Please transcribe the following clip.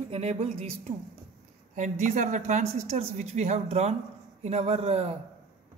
Enable these two, and these are the transistors which we have drawn in our.